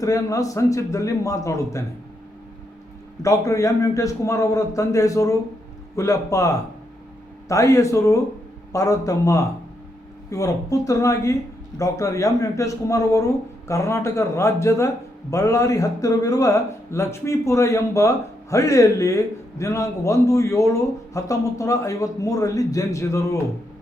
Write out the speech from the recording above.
ಚರಿತ್ರೆಯನ್ನು ಸಂಕ್ಷಿಪ್ತದಲ್ಲಿ ಮಾತನಾಡುತ್ತೇನೆ. Doctor M Venkatesh Kumar ಅವರ ತಂದೆ ಹೆಸರು ಹುಲಪ್ಪ, ತಾಯಿ ಹೆಸರು ಪಾರ್ವತಮ್ಮ. ಇವರ ಪುತ್ರನಾಗಿ ಡಾಕ್ಟರ್ ಎಂ ವೆಂಕಟೇಶ್ ಕುಮಾರ್ ಅವರು ಕರ್ನಾಟಕ ರಾಜ್ಯದ ಬಳ್ಳಾರಿ ಹತ್ತಿರವಿರುವ ಲಕ್ಷ್ಮೀಪುರ ಎಂಬ ಹಳ್ಳಿಯಲ್ಲಿ ದಿನಾಂಕ 1-7-1953ರಲ್ಲಿ ಜನಿಸಿದರು.